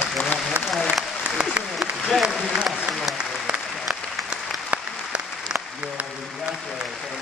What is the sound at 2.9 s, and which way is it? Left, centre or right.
Applause, centre.